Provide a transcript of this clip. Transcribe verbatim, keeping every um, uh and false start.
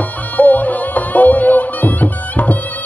Oh, oh, oh.